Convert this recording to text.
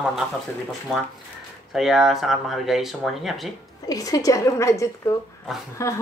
Mohon maaf nggak bisa di semua. Saya sangat menghargai semuanya. Ini apa sih? Itu jarum rajutku.